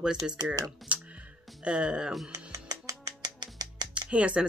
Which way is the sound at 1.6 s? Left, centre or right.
Centre.